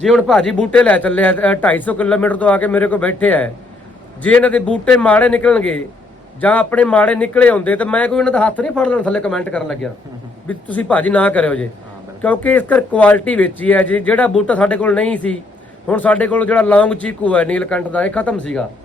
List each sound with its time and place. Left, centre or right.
0.0 s speech: centre